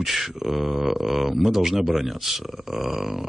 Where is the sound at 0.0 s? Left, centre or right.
Centre.